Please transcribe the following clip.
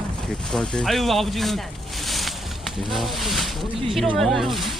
갯가재. 아유, 아버지는 대하. 어떻게 키로면은.